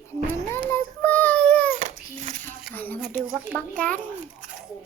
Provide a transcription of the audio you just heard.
น่ารักมากอะ เรามาดูบล็อกบล็อกกัน